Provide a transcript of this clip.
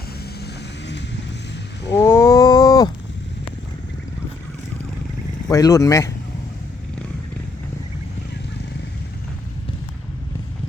โอ้ วัยรุ่นไหม